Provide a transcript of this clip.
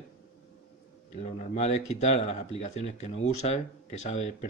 Lo normal es quitar a las aplicaciones que no usas, que sabes.